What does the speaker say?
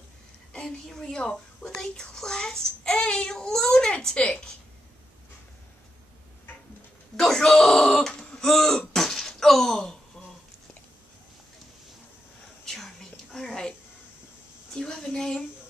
And here we go with a Class A lunatic. Gotcha! Oh. Charming. Alright. Do you have a name?